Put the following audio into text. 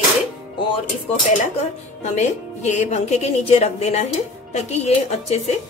और इसको फैलाकर हमें ये पंखे के नीचे रख देना है ताकि ये अच्छे से